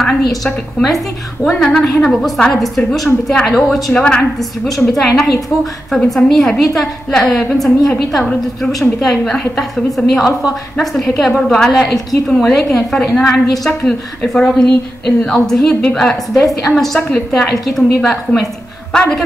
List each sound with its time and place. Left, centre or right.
0.0 s a woman's voice: centre
3.9 s a woman's voice: left
4.4 s a woman's voice: centre